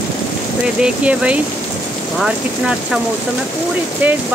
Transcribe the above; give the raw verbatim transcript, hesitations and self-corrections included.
तो ये देखिए भाई बाहर कितना अच्छा मौसम है, पूरी तेज।